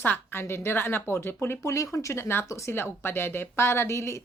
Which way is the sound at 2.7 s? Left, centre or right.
Left.